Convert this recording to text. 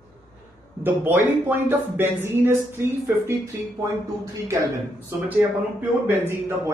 The boiling point of benzene is 353.23 Kelvin. So بچے، آپاں نوں پیور benzene دا۔